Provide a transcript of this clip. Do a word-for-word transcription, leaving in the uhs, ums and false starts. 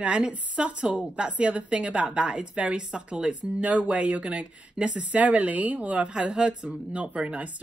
And it's subtle. That's the other thing about that. It's very subtle. It's no way you're gonna necessarily, although I've had heard some not very nice